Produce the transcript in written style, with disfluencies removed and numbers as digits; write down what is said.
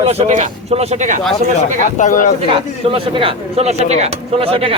1600 টাকা, 1600 টাকা, 1600 টাকা, 1600 টাকা, 1600 টাকা, 1600 টাকা, 1600 টাকা।